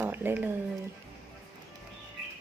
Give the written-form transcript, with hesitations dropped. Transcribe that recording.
อดได้เลย